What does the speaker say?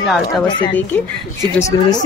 ଆଳୁଟା ବସେଇ ଦେଇକି ଶୀଘ୍ର ଶୀଘ୍ର।